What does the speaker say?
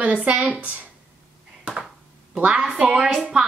For the scent, Black Forest Pie.